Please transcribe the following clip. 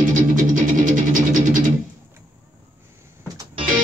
(no speech)